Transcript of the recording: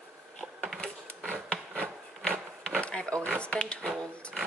I've always been told